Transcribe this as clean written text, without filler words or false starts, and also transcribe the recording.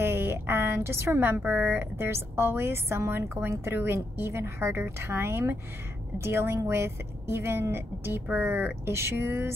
And just remember, there's always someone going through an even harder time, dealing with even deeper issues.